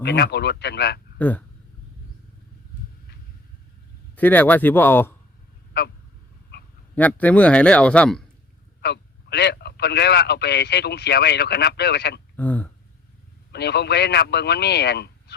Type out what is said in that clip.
ไปนับเอารถท่านว่า เออ ที่แรกว่าสิบ่เอา ครับ ยัดใส่มือให้เลยเอาซ้ำ ครับเลยเพิ่นก็เลยว่าเอาไปใช้ถุงเสียไว้แล้วก็นับเด้อว่าซั่น เออ วันนี้ผมก็ได้นับเบิ่งมันมีอัน